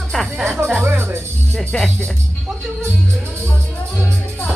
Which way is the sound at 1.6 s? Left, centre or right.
Centre.